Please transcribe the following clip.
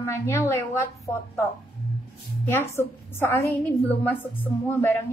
Nanya lewat foto ya, soalnya ini belum masuk semua barangnya.